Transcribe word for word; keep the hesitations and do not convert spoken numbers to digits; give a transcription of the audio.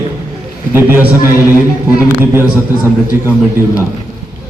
വിദ്യാഭ്യാസ മേഖലയിൽ പൊതുവിദ്യാഭ്യാസത്തെ സംരക്ഷിക്കാൻ വേണ്ടിയുള്ള.